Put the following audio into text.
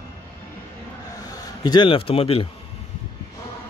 Идеальный автомобиль.